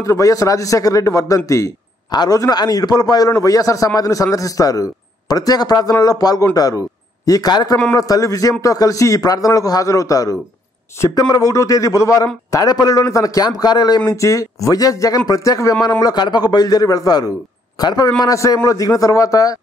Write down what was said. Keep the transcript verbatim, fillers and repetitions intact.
YS Rajasekhara Reddy వర్ధంతి. ఆ రోజున ఆయన ఇడుపులపాయలోని వైఎస్ఆర్ సమాధిని సందర్శిస్తారు. ప్రత్యేక ప్రార్థనల్లో పాల్గొంటారు. ఈ కార్యక్రమంలో తల్లి విజయంతో కలిసి ఈ ప్రార్థనలకు హాజరవుతారు. సెప్టెంబర్ ఒకటో తేదీ బుధవారం తాడేపల్లిలోని తన క్యాంపు కార్యాలయం నుంచి వైఎస్ జగన్ ప్రత్యేక విమానంలో కడపకు బయలుదేరి వెళ్తారు. కడప విమానాశ్రయంలో దిగిన తర్వాత